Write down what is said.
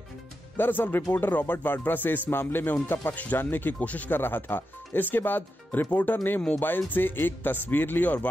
दरअसल reporter Robert Vadra से इस मामले में उनका पक्ष जानने की कोशिश कर रहा था। इसके बाद रिपोर्टर ने मोबाइल से एक तस्वीर ली और।